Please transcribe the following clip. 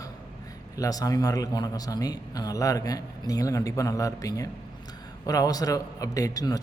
எல்லா சாமிமார்களுக்கும் வணக்கம் சாமி. நான் நல்லா இருக்கேன், நீங்களும் கண்டிப்பாக நல்லா இருப்பீங்க. ஒரு அவசர அப்டேட்டுன்னு.